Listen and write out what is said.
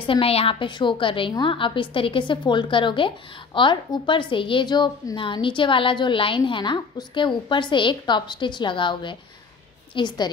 जैसे मैं यहाँ पे शो कर रही हूँ, आप इस तरीके से फोल्ड करोगे और ऊपर से ये जो नीचे वाला जो लाइन है ना, उसके ऊपर से एक टॉप स्टिच लगाओगे इस तरीके।